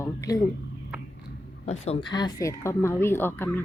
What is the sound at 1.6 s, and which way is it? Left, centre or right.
Speech, left.